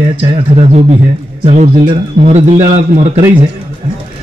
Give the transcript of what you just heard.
है, चाहे अठे रा जो भी है, जालोर जिले रा, म्हारे जिले रा तो म्हारे करे ही है।